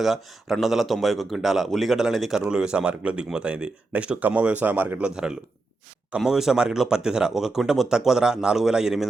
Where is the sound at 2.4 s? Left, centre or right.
Centre.